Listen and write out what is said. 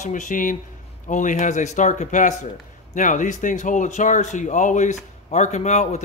Machine only has a start capacitor. Now, these things hold a charge, so you always arc them out with